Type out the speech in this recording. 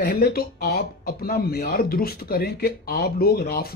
पहले तो आप अपना मेयार दुरुस्त करें कि आप लोग।